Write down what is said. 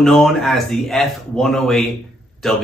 Known as the F-108W.